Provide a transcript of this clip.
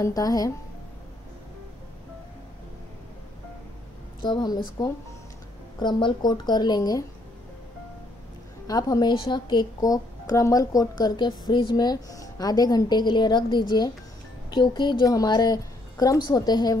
बनता है। तो अब हम इसको क्रम्बल कोट कर लेंगे। आप हमेशा केक को क्रम्बल कोट करके फ्रिज में आधे घंटे के लिए रख दीजिए, क्योंकि जो हमारे क्रम्स होते हैं।